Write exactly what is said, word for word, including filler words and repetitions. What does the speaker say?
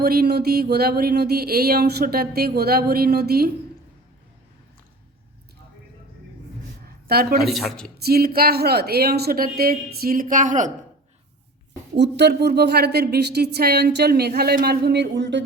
নদী, গোদাবরী নদী এই অংশটাতে গোদাবরী নদী। তারপরে গাড়ি ছাড়ছে। চিল্কা হ্রদ, এই অংশটাতে চিল্কা হ্রদ। উত্তর পূর্ব ভারতের বৃষ্টিচ্ছায়া অঞ্চল, মেঘালয় মালভূমির উল্টো।